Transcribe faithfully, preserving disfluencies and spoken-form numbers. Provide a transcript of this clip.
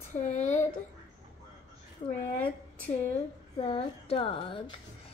Ted ran to the dog.